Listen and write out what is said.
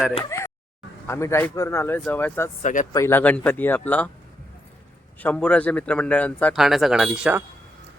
अरे, आम्ही ड्राईव्ह करून आलोय. जवळचाच सगळ्यात पहिला गणपती आहे आपला, शंभूराजे मित्रमंडळांचा ठाण्याचा गणाधीशा.